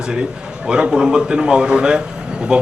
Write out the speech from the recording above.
ശരി, ഓരോ കുടുംബത്തിനും അവരുടെ.